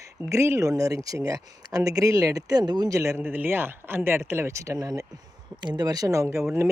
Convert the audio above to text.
Grill ஒன்று இருந்துச்சுங்க. அந்த கிரில் எடுத்து அந்த ஊஞ்சல் இருந்தது இல்லையா, அந்த இடத்துல வச்சுட்டேன் நான். இந்த வருஷம் நான் அங்கே ஒன்றுமே.